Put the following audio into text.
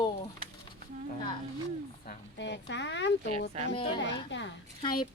ค่ะ สาม แตกสามตัว แตกสาม แตกตัวใดจ้ะ ให้